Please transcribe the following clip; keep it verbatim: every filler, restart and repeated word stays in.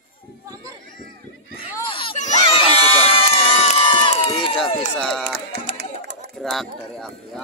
Lakukan sudah tidak bisa bergerak dari Afia.